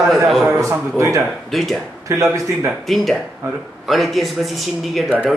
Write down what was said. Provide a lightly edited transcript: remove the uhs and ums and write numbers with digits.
दुईटा, दुईटा, field office तिनवटा, तिनवटा। अनि त्यसपछि सिन्डिकेट हटाउने।